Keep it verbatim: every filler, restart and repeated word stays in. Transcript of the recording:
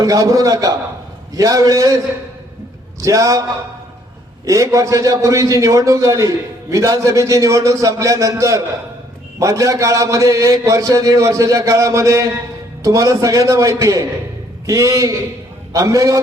घाबरू नका. यावेळेस ज्या एक वर्षाच्या पूर्वी जी निवडणूक झाली, विधानसभेची निवडणूक संपल्यानंतर मधल्या काळामध्ये, एक वर्ष दीड वर्षाच्या काळामध्ये तुम्हाला सगळ्यांना माहिती आहे की आंबेगाव.